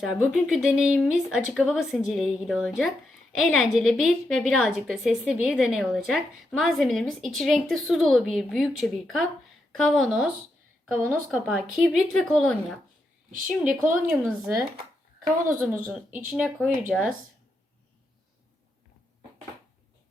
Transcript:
Bugünkü deneyimiz açık hava basıncı ile ilgili olacak. Eğlenceli bir ve birazcık da sesli bir deney olacak. Malzemelerimiz içi renkli su dolu bir büyükçe bir kap, kavanoz, kavanoz kapağı, kibrit ve kolonya. Şimdi kolonyamızı kavanozumuzun içine koyacağız.